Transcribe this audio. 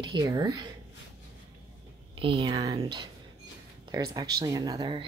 Here, and there's actually another